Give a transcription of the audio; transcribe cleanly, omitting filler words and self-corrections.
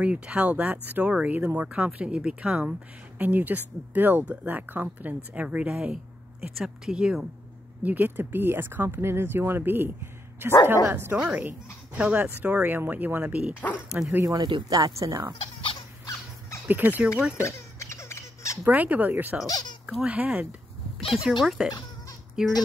You tell that story, the more confident you become, and you just build that confidence every day. It's up to you. You get to be as confident as you want to be. Just tell that story. Tell that story on what you want to be and who you want to do. That's enough. Because you're worth it. Brag about yourself. Go ahead. Because you're worth it. You really